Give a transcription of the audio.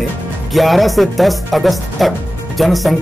11 से 10 अगस्त तक जनसंघ।